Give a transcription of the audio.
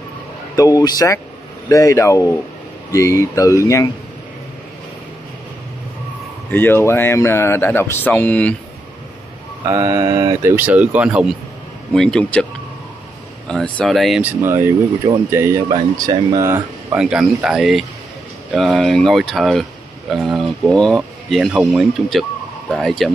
Tu sát đê đầu vị tự nhân. Thì vừa qua em đã đọc xong tiểu sử của anh hùng Nguyễn Trung Trực. Sau đây em xin mời quý cô chú anh chị bạn xem quang cảnh tại ngôi thờ của vị anh hùng Nguyễn Trung Trực tại chợ.